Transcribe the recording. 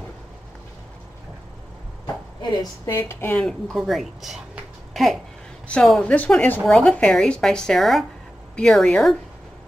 It is thick and great. Okay, so this one is World of Fairies by Sarah Burrier.